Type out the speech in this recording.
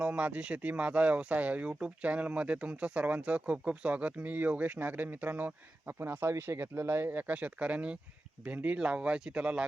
माझी शेती माझा व्यवसाय या यूट्यूब चॅनलमध्ये तुमचं सर्वांचं खूप खूप स्वागत. मी योगेश नागरे. मित्रांनो, आपण असा विषय घेतलेला आहे, एका शेतकऱ्यांनी भेंडी लावायची त्याला.